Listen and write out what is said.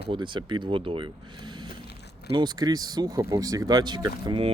Знаходиться під водою. Ну, скрізь сухо по всіх датчиках, тому.